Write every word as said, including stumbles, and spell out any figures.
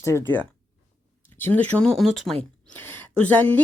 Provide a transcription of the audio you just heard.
Diyor. Şimdi şunu unutmayın. Özellikle